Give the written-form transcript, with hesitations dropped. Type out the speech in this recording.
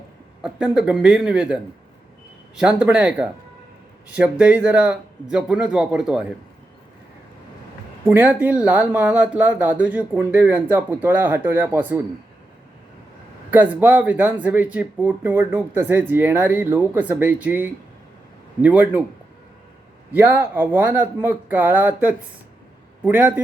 अत्यंत गंभीर निवेदन, शांतपणे ऐका, शब्दही जरा जपूनच वापरतो आहे. पुण्यातील लाल महालातला दादोजी कोंडदेव यांचा पुतळा हटवल्यापासून कसबा विधानसभेची पोटनिवडणूक तसेच येणारी लोकसभेची निवडणूक या आव्हानात्मक काळातच पुण्यातील.